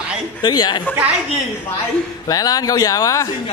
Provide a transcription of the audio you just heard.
Đứng dậy. Cái gì vậy? Lẹ lên, câu giờ quá.